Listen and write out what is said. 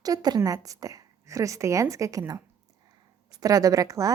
14. Християнське кіно. Стара добра.